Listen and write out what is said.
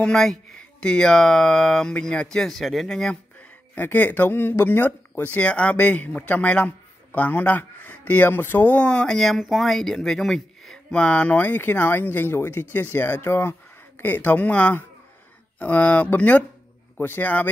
Hôm nay thì mình chia sẻ đến cho anh em cái hệ thống bơm nhớt của xe AB 125 của hãng Honda. Thì một số anh em có hay điện về cho mình và nói khi nào anh rảnh rỗi thì chia sẻ cho cái hệ thống bơm nhớt của xe AB.